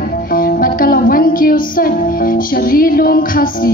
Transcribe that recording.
Bad ka la wan kiew sait sha Ri Lum Khasi.